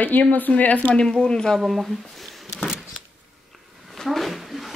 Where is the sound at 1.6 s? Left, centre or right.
Centre.